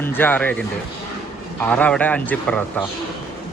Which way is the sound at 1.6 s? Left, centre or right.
Centre.